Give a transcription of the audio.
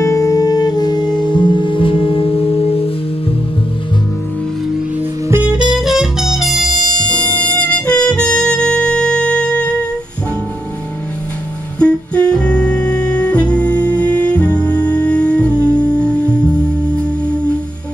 (no speech)